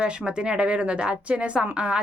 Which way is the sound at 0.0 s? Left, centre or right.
Right.